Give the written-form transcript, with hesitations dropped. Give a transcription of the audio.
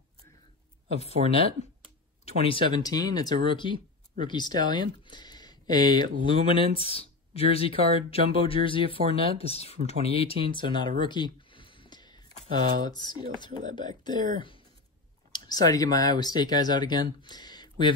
of Fournette, 2017. It's a rookie Stallion. A Luminance jersey card, jumbo jersey of Fournette. This is from 2018, so not a rookie. Let's see, I'll throw that back there. Decided to get my Iowa State guys out again. We have